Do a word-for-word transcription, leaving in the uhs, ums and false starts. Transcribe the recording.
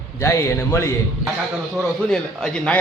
જઈએ અને મળીએ. આ કાકાનો છોરો સુનિલ હજી નાયા.